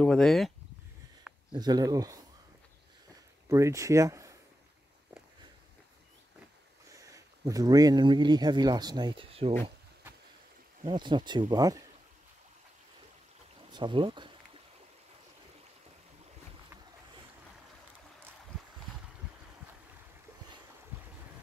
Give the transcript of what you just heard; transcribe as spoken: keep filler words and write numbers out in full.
Over there, there's a little bridge here. It was raining really heavy last night, so that's not too bad. Let's have a look.